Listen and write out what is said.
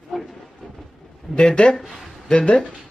दे दे, दे दे।